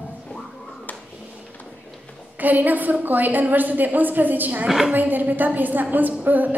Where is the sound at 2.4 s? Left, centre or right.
Right.